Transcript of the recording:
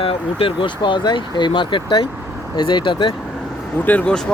উটের গোশ পাওয়া যায় এই মার্কেটটাই, এই যে এটাতে উটের গোশ।